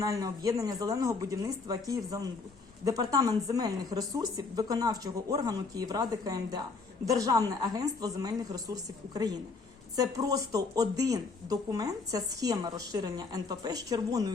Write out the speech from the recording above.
Об'єднання зеленого будівництва «Київзеленбуд», Департамент земельних ресурсів виконавчого органу Київради КМДА, Державне агентство земельних ресурсів України. Це просто один документ, ця схема розширення НПП з червоною.